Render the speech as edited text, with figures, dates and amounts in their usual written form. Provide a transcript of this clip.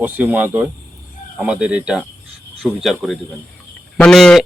OC মহোদয় আমাদের এটা সুবিচার করে দিবেন। মানে।